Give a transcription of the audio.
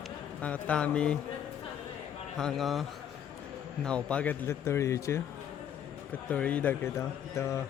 आतां आमी हांगा न्हांवपाक येतले तळयेचेर. तळी दाखयता. आतां.